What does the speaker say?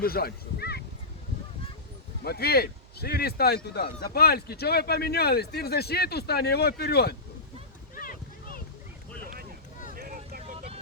Бежать. Матвей, шире стань туда. Запальский, что вы поменялись? Ты в защиту стань, его вперед.